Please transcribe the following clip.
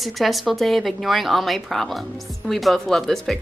Successful day of ignoring all my problems. We both love this picture.